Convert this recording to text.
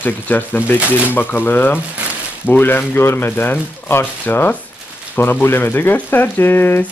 İçerisinden bekleyelim bakalım. Buğlem görmeden açacağız. Sonra Buğlem'e de göstereceğiz.